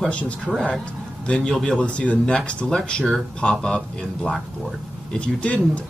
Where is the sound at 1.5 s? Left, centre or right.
Centre.